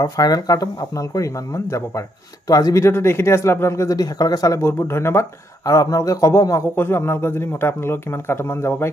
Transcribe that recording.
আৰু final cut off আপোনালোকৰ ইমানমান যাব পাৰে। তো আজি ভিডিঅ'টোত এইখিনি আছিলে। আপোনালোকে যদি শেষলৈকে চালে, বহুত বহুত ধন্যবাদ। আৰু আপোনালোকে ক'ব, মই আকৌ কৈছোঁ, আপোনালোকৰ যদি মতে আপোনালোকৰ কিমান কাট অফমান যাব পাৰে।